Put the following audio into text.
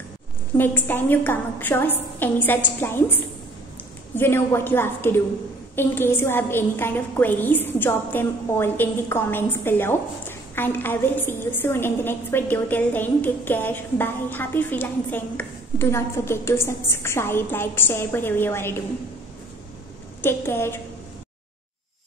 Next time you come across any such clients, you know what you have to do. In case you have any kind of queries, drop them all in the comments below. And I will see you soon in the next video. Till then, take care. Bye. Happy freelancing. Do not forget to subscribe, like, share, whatever you want to do. Take care.